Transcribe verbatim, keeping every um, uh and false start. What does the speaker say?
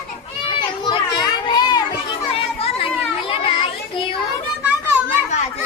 เมื่อกี้เพ่เมื่อกี้เพ่ก็หลังอย่างนี้แล้วนะอีคิว มันว่าจะ